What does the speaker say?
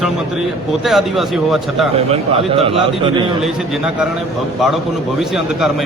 મંત્રી પોતે આદિવાસી હોવા છતાં આવી તકલાદી નિર્ણયો લે છે, જેના કારણે બાળકોનું ભવિષ્ય અંધકારમય.